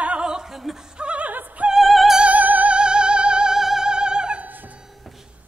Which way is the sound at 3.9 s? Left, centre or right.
Right.